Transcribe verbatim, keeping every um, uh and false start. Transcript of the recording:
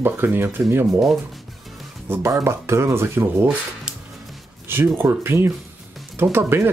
Bacaninha, anteninha móvel, as barbatanas aqui no rosto, gira o corpinho. Então tá bem legal.